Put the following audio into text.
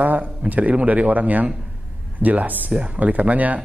Mencari ilmu dari orang yang jelas ya. Oleh karenanya